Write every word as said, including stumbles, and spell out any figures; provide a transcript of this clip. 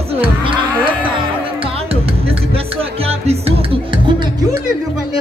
Calma, moça, olha, paro. Esse verso aqui é absurdo. Como é que o Liliu vai levar?